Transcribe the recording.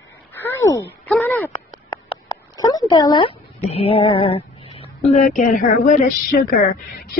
Hi, come on up. Come on, Bella. There. Look at her. What a sugar.